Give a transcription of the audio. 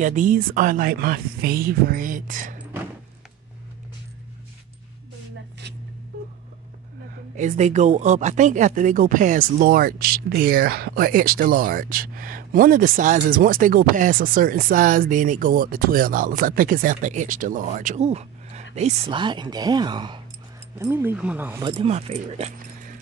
Yeah, these are like my favorite. As they go up, I think after they go past large there, or extra large, one of the sizes, once they go past a certain size, then it go up to $12. I think it's after extra large. Ooh, they sliding down. Let me leave them alone, but they're my favorite.